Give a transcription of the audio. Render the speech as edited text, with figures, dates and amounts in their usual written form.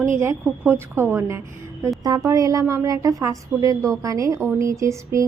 যায় খুব খোঁজ খবর নেয়। তো তারপর এলাম আমরা একটা ফাস্টফুডের দোকানে, ও নিয়েছে স্প্রিং।